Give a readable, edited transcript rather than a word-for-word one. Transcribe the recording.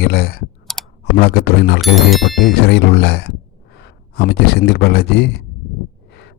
அமலாக்கத்துறையினால் கைது செய்யப்பட்டு சிறையில் உள்ள அமைச்சர் செந்தில் பாலாஜி.